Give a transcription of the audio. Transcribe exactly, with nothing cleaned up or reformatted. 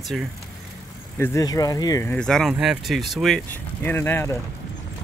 Is this right here, is I don't have to switch in and out of.